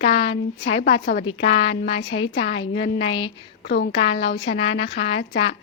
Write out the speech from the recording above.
การใช้บัตรสวัสดิการมาใช้จ่ายเงินในโครงการเราชนะนะคะ จะ